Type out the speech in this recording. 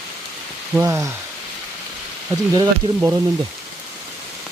와, 아직 내려갈 길은 멀었는데.